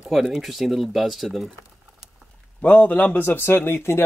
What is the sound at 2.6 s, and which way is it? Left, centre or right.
A man's voice, left.